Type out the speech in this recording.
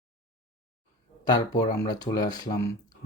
তারপর আমরা চলে আসলাম।